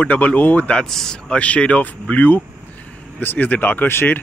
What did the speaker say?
00, that's a shade of blue. This is the darker shade.